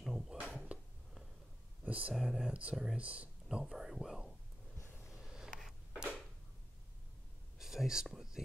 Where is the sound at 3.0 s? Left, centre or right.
Centre.